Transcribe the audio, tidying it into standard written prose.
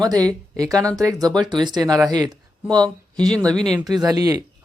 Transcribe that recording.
मध्ये एकानंतर एक जबर ट्विस्ट येणार आहेत. मग ही जी नवीन एंट्री झाली आहे.